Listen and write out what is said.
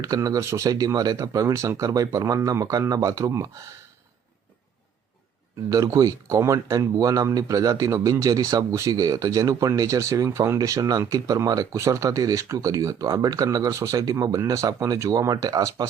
આંબેડકરનગર સોસાયટીમાં રહેતા પ્રવીણ શંકરભાઈ પરમારના મકાનના બાથરૂમમાં દરગોઈ કોમન એન્ડ બુઆ નામની પ્રજાતિનો બિનઝેરી સાપ ઘૂસી ગયો હતો, જેનું પણ નેચર સેવિંગ ફાઉન્ડેશનના અંકિત પરમારે કુશળતાથી રેસ્ક્યુ કર્યું હતું. આંબેડકર નગર સોસાયટીમાં બંને સાપોને જોવા માટે આસપાસ.